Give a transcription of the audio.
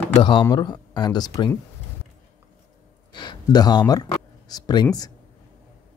The hammer and the spring. The hammer, springs.